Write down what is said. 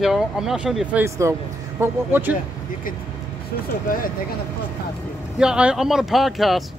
I'm not showing your face though. But what you? Yeah, you can. Susu, go ahead. They're gonna podcast you. Yeah, I'm on a podcast.